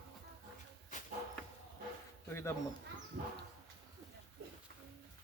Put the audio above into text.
Tohi damot.